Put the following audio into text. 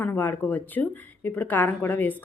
మనం వాడుకోవచ్చు. ఇప్పుడు కారం కూడా వేసుకో.